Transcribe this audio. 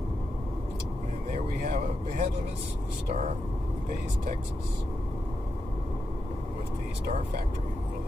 And there we have ahead of us Starbase, Texas, with the Star Factory. Well,